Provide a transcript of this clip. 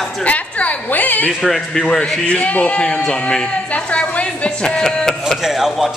After I win. Beaster X, beware. She used both hands on me. After I win, bitches. Okay, I'll watch.